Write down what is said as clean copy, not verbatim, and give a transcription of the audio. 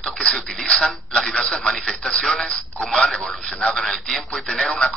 Que se utilizan, las diversas manifestaciones, cómo han evolucionado en el tiempo y tener una